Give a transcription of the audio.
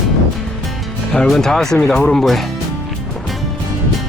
여러분, 다 왔습니다. 호롬보에.